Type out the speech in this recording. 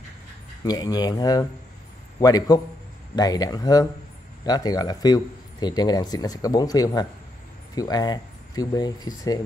Nhẹ nhàng hơn, qua điệp khúc đầy đặn hơn. Đó thì gọi là fill. Thì trên cái đàn xịn nó sẽ có 4 fill ha: fill A, fill B, fill C.